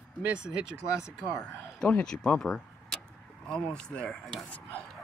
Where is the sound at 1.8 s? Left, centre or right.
Centre.